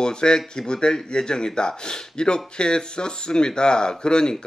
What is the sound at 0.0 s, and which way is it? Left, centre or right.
Speech, left.